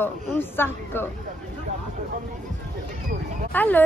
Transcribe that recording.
Un sacco. Allora.